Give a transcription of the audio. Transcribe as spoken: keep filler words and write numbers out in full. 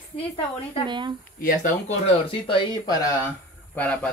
Sí, está bonita. Vean. Y hasta un corredorcito ahí para, para pasar.